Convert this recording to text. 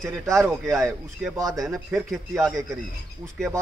से रिटायर होके आए, उसके बाद है ना फिर खेती आगे करी। उसके बाद।